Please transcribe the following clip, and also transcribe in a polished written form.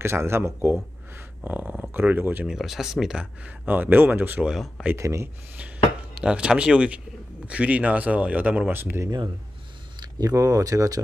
그래서 안 사 먹고 그러려고 지금 이걸 샀습니다. 매우 만족스러워요, 아이템이. 잠시 여기 귤이 나와서 여담으로 말씀드리면, 이거 제가 좀